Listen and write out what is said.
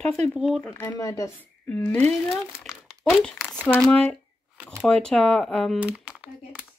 Kartoffelbrot und einmal das milde und zweimal Kräuter Baguettes.